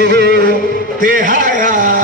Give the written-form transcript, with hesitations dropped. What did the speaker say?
ते हाया।